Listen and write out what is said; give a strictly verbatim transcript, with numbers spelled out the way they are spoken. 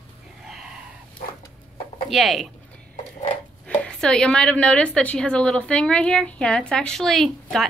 Yay. So you might have noticed that she has a little thing right here. Yeah, it's actually got